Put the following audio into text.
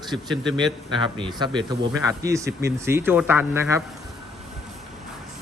10เซนติเมตรนะครับนี่ sub bass เทอร์โบไม่อัด 20 มิลสีโจตันนะครับ